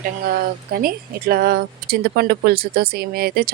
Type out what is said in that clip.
కానీ ఇట్లా చింతపండు పులుసుతో సేమియా అయితే.